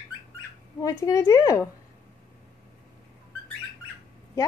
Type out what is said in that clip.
What you gonna do?